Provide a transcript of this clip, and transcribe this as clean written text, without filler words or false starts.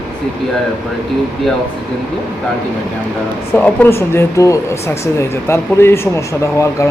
CPR, এরপরে tube দিয়ে oxygen দিয়ে আলটিমেটলি আমরা স্যার, অপারেশন যেহেতু সাকসেস হয়েছে, তারপরে এই সমস্যাটা হওয়ার কারণ?